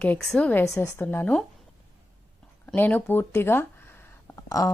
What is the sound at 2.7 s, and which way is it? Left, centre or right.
Speech, left.